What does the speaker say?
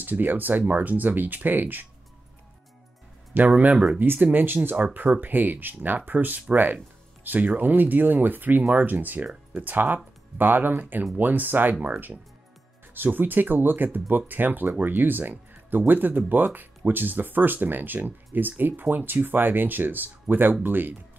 To the outside margins of each page. Now remember, these dimensions are per page, not per spread. So you're only dealing with three margins here, the top, bottom, and one side margin. So if we take a look at the book template we're using, the width of the book, which is the first dimension, is 8.25 inches without bleed.